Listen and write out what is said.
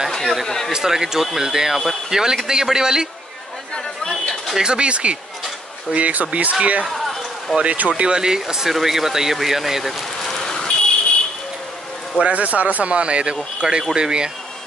ये देखो इस तरह की जोत मिलते हैं यहाँ पर। ये वाली कितने की बड़ी वाली? 120 की। तो ये 120 की है और ये छोटी वाली 80 रुपये की बताइए भैया ने। ये देखो, और ऐसे सारा सामान है। ये देखो कड़े कूड़े भी हैं।